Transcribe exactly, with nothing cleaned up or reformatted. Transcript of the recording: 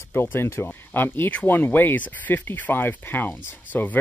built into them. Um, each one weighs fifty-five pounds, so very